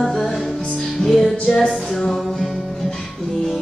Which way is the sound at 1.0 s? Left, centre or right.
Centre.